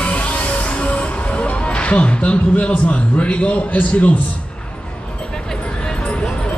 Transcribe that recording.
So, dann probieren wir es mal. Ready, go, es geht los.